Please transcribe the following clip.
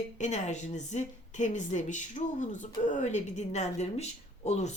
Enerjinizi temizlemiş, ruhunuzu böyle bir dinlendirmiş olursunuz.